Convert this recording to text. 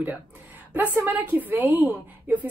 Para a semana que vem, eu fiz